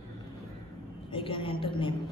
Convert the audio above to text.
You can enter name.